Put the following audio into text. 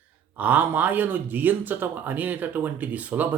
ఆ మాయను జయించటం అనేటటువంటిది సులభ.